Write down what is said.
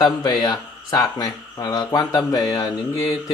Tâm về sạc này hoặc là quan tâm về những cái.